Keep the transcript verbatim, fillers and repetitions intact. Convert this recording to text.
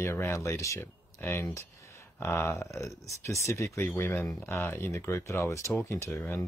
Around leadership and uh, specifically women uh, in the group that I was talking to. And